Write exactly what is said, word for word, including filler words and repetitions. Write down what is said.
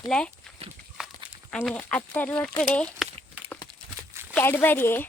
घेतलाय आणि अथर्वकडे कॅडबरी आहे.